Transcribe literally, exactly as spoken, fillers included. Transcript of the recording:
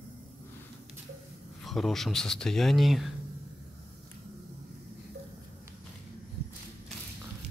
В хорошем состоянии.